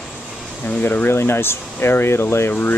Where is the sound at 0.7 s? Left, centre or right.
Left.